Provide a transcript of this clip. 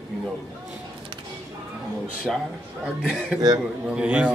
You know, shy, I guess. Yeah. When I'm around.